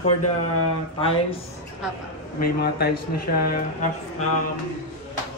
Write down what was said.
For the tiles, Apa. May mga tiles na siya.